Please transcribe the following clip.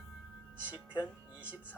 시편 24.